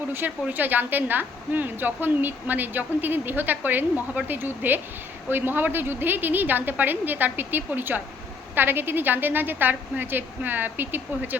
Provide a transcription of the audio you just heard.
পুরুষের পরিচয় জানতেন না। যখন তিনি দেহত্যাগ করেন মহাভারতের যুদ্ধে, ওই মহাভারতের যুদ্ধেই তিনি জানতে পারেন যে তার পিতৃ পরিচয়। তার আগে তিনি জানতেন না যে তার যে পিতৃ হচ্ছে।